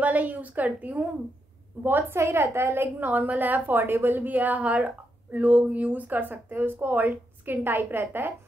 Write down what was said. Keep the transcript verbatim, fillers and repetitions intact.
वाला यूज़ करती हूँ, बहुत सही रहता है, लाइक नॉर्मल है, अफोर्डेबल भी है, हर लोग यूज़ कर सकते हैं उसको, all skin type रहता है।